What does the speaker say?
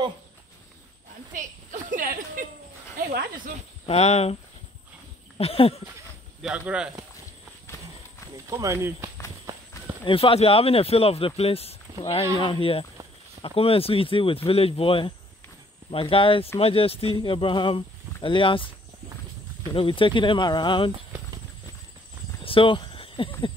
Hey, why just In fact, we are having a feel of the place right now here. I come and sweet it with Village Boy, my guys, Majesty, Abraham, Elias. You know, we're taking them around. So.